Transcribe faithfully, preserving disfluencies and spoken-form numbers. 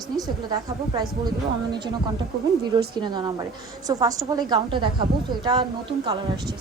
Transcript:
সেগুলো দেখাবো, প্রাইস বলে দেবো। অনলাইনের জন্য কন্ট্যাক্ট করবেন ভিডিওর স্ক্রিনে দেওয়া নাম্বারে। So first of all এই গাউনটা দেখাবো। তো এটা নতুন কালার আসছে।